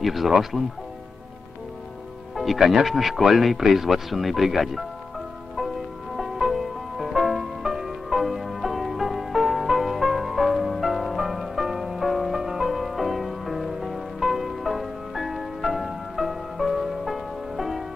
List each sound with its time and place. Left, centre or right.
0.0 s speech: centre
2.3 s speech: centre
6.1 s music: centre